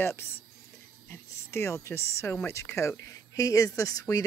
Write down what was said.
And still just so much coat. He is the sweetest.